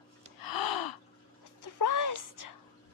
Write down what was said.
Thrust!